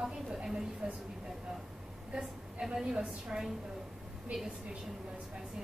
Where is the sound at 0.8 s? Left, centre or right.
Right.